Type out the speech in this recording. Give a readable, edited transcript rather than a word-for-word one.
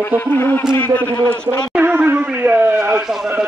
333 inmiddels. Ruby Ruby, Huisman.